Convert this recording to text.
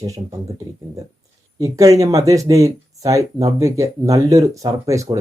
വിശേഷം പങ്കിട്ടിരിക്കുന്നത്. ഇക്കഴിഞ്ഞ മദേഴ്സ് ഡേയിൽ സായ് നവ്യയ്ക്ക് നല്ലൊരു സർപ്രൈസ്.